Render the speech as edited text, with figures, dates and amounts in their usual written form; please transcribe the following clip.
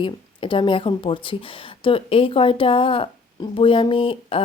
এটা আমি এখন পড়ছি। তো এই কয়টা বই আমি।